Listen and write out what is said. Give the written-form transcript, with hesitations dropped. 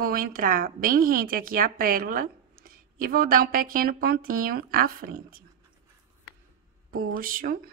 Vou entrar bem rente aqui a pérola e vou dar um pequeno pontinho à frente. Puxo.